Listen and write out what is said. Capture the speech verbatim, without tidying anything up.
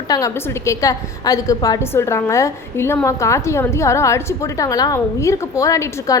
போட்டாங்க அப்படின்னு சொல்லிட்டு கேட்க, அதுக்கு பாட்டி சொல்கிறாங்க, இல்லைம்மா கார்த்திகை வந்து யாரோ அடிச்சு போட்டுட்டாங்களாம், அவன் உயிருக்கு போராடிட்டு இருக்கான்.